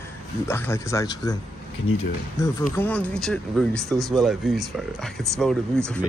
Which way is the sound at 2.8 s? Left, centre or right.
Centre.